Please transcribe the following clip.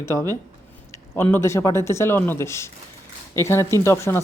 নিতে হবে। অন্য দেশে পাঠাতে চাইলে অন্য দেশ। এখানে তিনটা অপশন আছে।